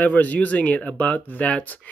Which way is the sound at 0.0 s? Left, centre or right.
Left.